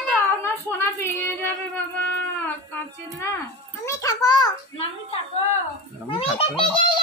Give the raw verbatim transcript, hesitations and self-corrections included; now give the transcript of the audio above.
দাও না সোনা, ভেঙে যাবে বাবা, কাঁচের না। আমি থাকো। আমি থাকো। আমি থাকো।